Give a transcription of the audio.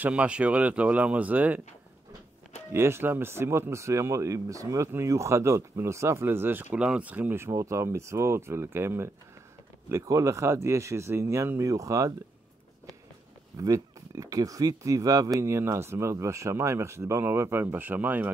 נשמה שיורדת לעולם הזה, יש לה משימות מסוימות, משימות מיוחדות, בנוסף לזה שכולנו צריכים לשמור את המצוות ולקיים, לכל אחד יש איזה עניין מיוחד, וכפי טיבה ועניינה. זאת אומרת, בשמיים, איך שדיברנו הרבה פעמים, בשמיים,